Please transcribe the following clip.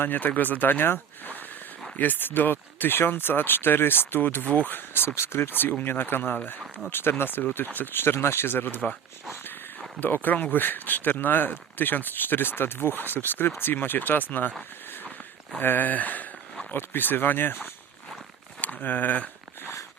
Tego zadania jest do 1402 subskrypcji u mnie na kanale. No, 14 luty 14.02. Do okrągłych 14 1402 subskrypcji macie czas na odpisywanie.